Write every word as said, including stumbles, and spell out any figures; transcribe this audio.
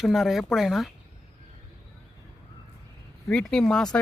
ఉన్నారా ఎప్పుడైనా? వీటిని మా సైడ్.